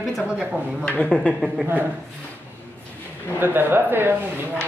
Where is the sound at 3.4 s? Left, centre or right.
Right.